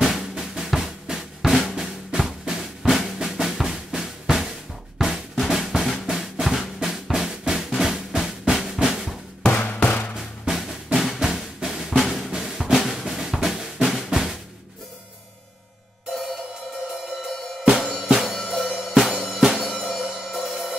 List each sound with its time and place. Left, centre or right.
0.0 s drum: centre
1.5 s drum: centre
2.1 s drum: centre
3.2 s drum: centre
9.4 s music: left
10.6 s drum: centre
17.2 s music: centre